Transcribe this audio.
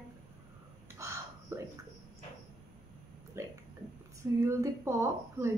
Wow, like feel the pop, like.